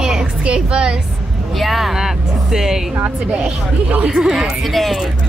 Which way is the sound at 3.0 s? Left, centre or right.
Right.